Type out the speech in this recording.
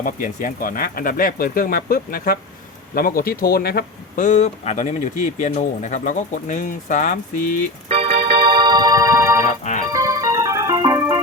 มาเปลี่ยนเสียงก่อนนะ อันดับแรกเปิดเครื่องมาปุ๊บนะครับ เรามากดที่โทนนะครับปุ๊บตอนนี้มันอยู่ที่เปียโนนะครับ เราก็กด 1 3 4นะครับ